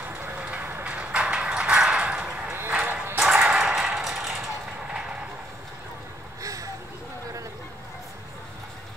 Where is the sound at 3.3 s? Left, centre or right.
Centre.